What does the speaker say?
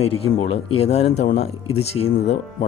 ഇരിക്കുമ്പോൾ ഏതാനും തവണ ഇത് ചെയ്യുന്നത്.